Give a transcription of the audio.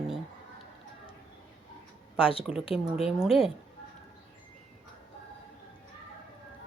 নিই। পাশগুলোকে মুড়ে মুড়ে।